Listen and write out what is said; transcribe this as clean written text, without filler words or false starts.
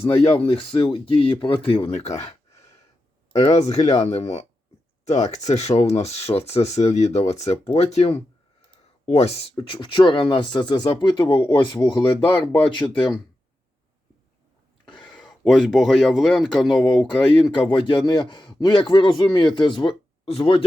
З наявних сил дії противника. Розглянемо. Так, це що у нас що? Це Селідово, це потім. Ось, вчора нас це запитував. Ось Вугледар, бачите. Ось Богоявленка, Нова Українка, Водяне. Ну, як ви розумієте, з